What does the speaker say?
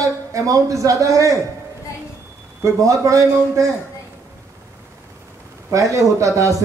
Amount ज्यादा है? कोई बहुत बड़ा अमाउंट है? पहले होता था।